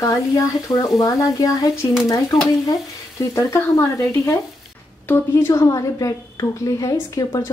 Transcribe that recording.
पका लिया है, थोड़ा उबाल आ गया है, चीनी मेल्ट हो गई है, तो ये तड़का हमारा रेडी है। तो अब ये जो हमारे ब्रेड ढोकले है इसके ऊपर जो